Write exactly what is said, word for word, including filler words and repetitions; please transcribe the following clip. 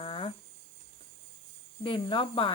เด่นรอบบ่าย